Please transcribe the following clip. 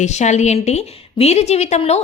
విశేషాలు ఏంటి, వీరి జీవితంలో